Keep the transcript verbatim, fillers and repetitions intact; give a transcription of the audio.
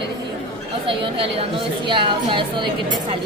O sea, yo en realidad no decía, o sea, eso de que te salí.